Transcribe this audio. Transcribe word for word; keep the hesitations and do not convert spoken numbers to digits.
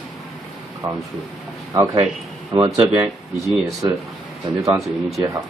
靠上去，OK，那么这边已经也是本地端子已经接好。